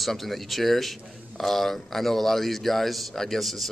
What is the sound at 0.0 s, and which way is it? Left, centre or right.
Speech, centre.